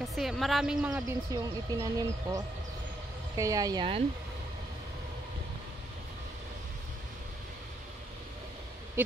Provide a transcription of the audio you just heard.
Kasi maraming mga beans yung itinanim ko. Kaya yan.